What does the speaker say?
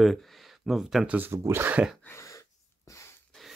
No ten to jest w ogóle.